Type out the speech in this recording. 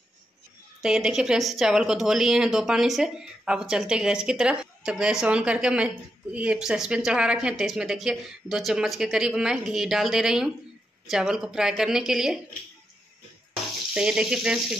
तो ये देखिए फ्रेंड्स, चावल को धो लिए हैं 2 पानी से। अब चलते गैस की तरफ। तो गैस ऑन करके मैं ये सस्पेन चढ़ा रखे हैं। तो इसमें देखिए 2 चम्मच के करीब मैं घी डाल दे रही हूँ चावल को फ्राई करने के लिए। तो ये देखिए फ्रेंड्स,